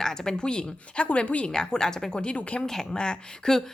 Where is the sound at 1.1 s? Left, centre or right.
Left.